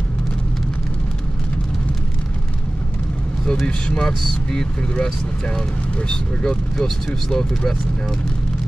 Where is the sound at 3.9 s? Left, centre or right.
Centre.